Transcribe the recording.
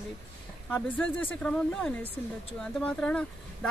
ఆ బిజినెస్ చేసే క్రమంలో ఆయన వేస్తుండొచ్చు, అంత మాత్రాన.